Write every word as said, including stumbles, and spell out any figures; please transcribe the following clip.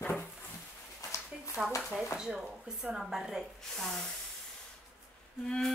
Pensavo peggio, questa è una barretta. Mm.